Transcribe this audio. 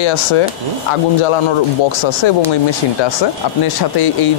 আছে, আগুন জ্বালানোর বক্স আছে এবং এই মেশিনটা আছে। আপনার সাথে এই